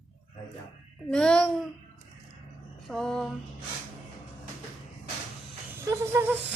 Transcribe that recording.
ใครจับ หนึ่ง สอง